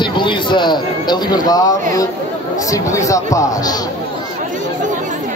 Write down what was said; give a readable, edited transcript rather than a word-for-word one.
Simboliza a liberdade, simboliza a paz.